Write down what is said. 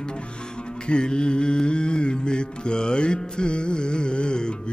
كلمة عتاب.